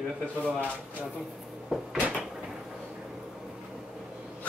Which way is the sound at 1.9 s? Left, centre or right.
Right.